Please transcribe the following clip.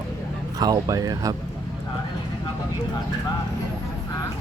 เข้าไปครับ